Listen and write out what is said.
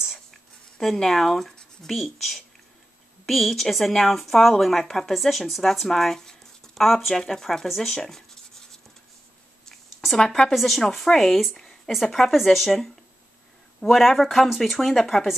The noun beach. Beach is a noun following my preposition, so that's my object of preposition. So my prepositional phrase is the preposition, whatever comes between the preposition.